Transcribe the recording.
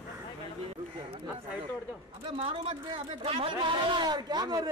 आप साइड तो हट जाओ। अबे मारो मत बे, अबे क्या मत मारो यार, क्या कर रहे?